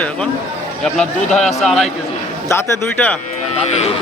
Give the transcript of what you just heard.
এখন? আপনার দুধ হয় আছে 2.5 কেজি। দাঁতে দুইটা? দাঁতে।